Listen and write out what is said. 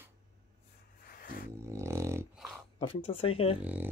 Nothing to see here.